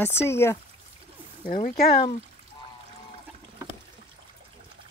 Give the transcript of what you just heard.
I see ya. Here we come.